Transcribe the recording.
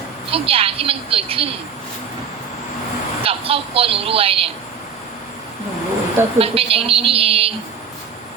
ทุกอย่างที่มันเกิดขึ้น กับครอบครัวหนูรวยเนี่ย หนูรู้ก็คือ มันเป็นอย่างนี้นี่เอง